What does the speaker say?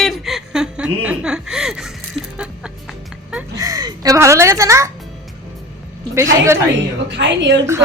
এ ভালো লেগেছে না? বেশি করে খাইনি। ও খায়নি।